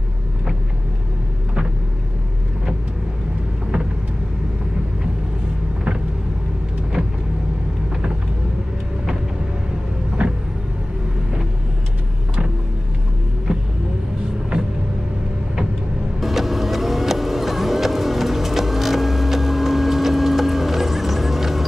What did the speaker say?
(no speech)